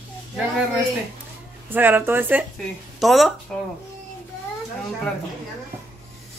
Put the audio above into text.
Yo agarro este. ¿Vas a agarrar todo ese? Sí. ¿Todo? Todo. En un plato.